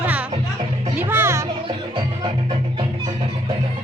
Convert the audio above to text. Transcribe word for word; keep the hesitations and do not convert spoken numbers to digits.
Nibha.